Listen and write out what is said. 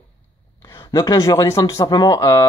Donc là, je vais redescendre tout simplement.